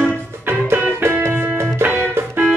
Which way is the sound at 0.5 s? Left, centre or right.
Right.